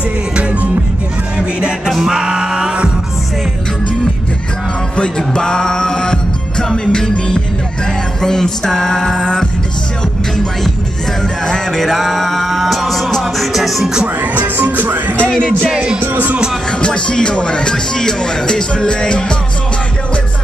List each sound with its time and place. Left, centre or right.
0.4 s music: right
1.9 s music: centre
4.9 s music: left
6.7 s speech: centre
8.2 s a sound: centre
11.4 s music: centre
14.2 s speech: right
16.8 s speech: left